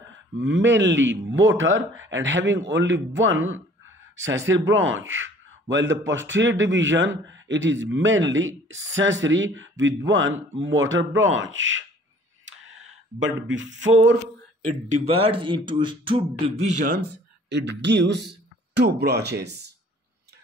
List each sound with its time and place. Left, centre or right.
0.4 s speech: right
13.5 s speech: right
14.7 s speech: right
17.5 s speech: right